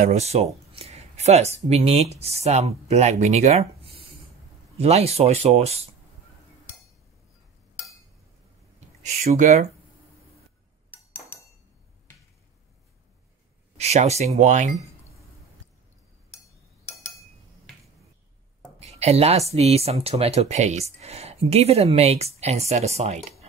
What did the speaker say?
Rosso. First, we need some black vinegar, light soy sauce, sugar, Shaoxing wine, and lastly, some tomato paste. Give it a mix and set aside.